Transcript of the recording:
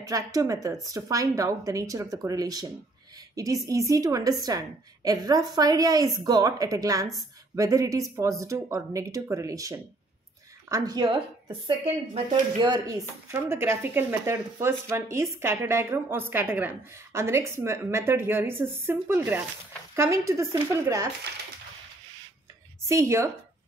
Attractive methods to find out the nature of the correlation. It is easy to understand. A rough idea is got at a glance whether it is positive or negative correlation. And here, the second method here is from the graphical method. The first one is scatter diagram or scattergram. And the next method here is a simple graph. Coming to the simple graph, see here.